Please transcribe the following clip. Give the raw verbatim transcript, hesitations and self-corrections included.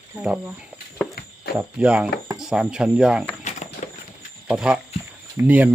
ตับ ตับย่างสามชั้นย่าง ปะทะเนียน